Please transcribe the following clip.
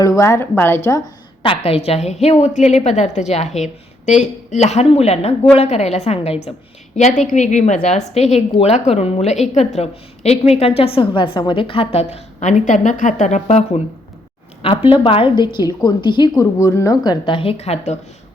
हळूवार बाळाच्या टाकायचे आहे. हे ओतलेले पदार्थ जे आहे ते लहान मुलांना गोळा करायला सांगायचं. यात एक वेगळी मजा असते. हे गोळा करून मुलं एकत्र एकमेकांच्या सहवासामध्ये खातात आणि त्यांना खाताना पाहून आपलं बाळ देखील कोणतीही कुरबुर न करता हे खातं.